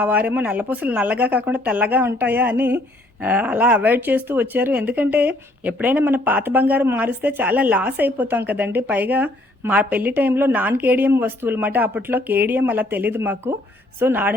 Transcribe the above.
వారేమో నల్లపూసలు నల్లగా కాకుండా తెల్లగా ఉంటాయా అని అలా అవాయిడ్ చేస్తూ వచ్చారు. ఎందుకంటే ఎప్పుడైనా మన పాత బంగారం మారిస్తే చాలా లాస్ అయిపోతాం కదండి. పైగా మా పెళ్లి టైంలో నాన్ కేడిఎం వస్తువులు అన్నమాట. అప్పట్లో కేడిఎం అలా తెలీదు మాకు. So non